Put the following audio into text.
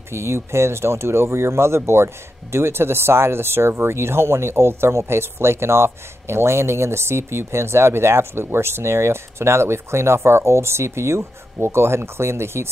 CPU pins. Don't do it over your motherboard. Do it to the side of the server. You don't want any old thermal paste flaking off and landing in the CPU pins. That would be the absolute worst scenario. So now that we've cleaned off our old CPU, we'll go ahead and clean the heat.